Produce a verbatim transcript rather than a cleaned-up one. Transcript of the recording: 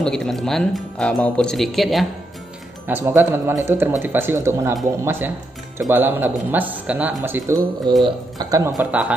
Bagi teman-teman uh, maupun sedikit ya. Nah, semoga teman-teman itu termotivasi untuk menabung emas ya. Cobalah menabung emas karena emas itu uh, akan mempertahankan.